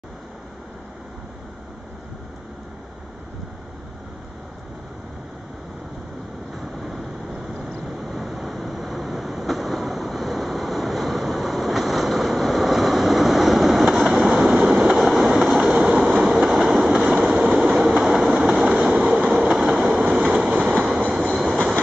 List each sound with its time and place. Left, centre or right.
8.0 s train: centre